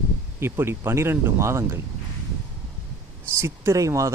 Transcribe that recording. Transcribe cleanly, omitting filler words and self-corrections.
இப்படி 12 மாதங்கள். சித்திரை மாதம்.